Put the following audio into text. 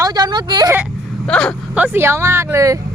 เอาจนเมื่อกี้ เขาเสียวมากเลย